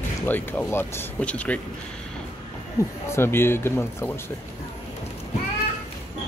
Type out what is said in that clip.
Like a lot, which is great. It's gonna be a good month, I want to say.